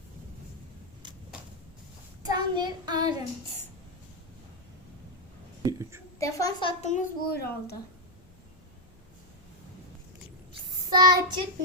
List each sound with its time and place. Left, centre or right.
2.2 s child singing: centre
5.6 s whispering: centre
6.1 s a woman's voice: centre; by 7.8 s left
10.8 s child singing: centre